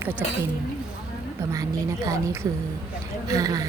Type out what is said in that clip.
ก็จะเป็น ประมาณนี้นะคะนี่คืออาหาร